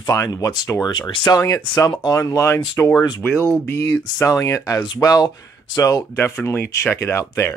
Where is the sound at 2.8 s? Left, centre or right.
Left.